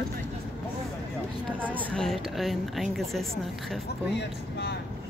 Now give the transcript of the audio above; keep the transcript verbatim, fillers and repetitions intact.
Das ist halt ein eingesessener Treffpunkt.